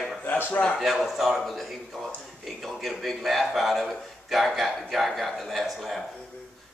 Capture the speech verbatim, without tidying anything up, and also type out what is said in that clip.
The That's right. devil thought it was he was going he gonna get a big laugh out of it. God got God got the last laugh. Amen.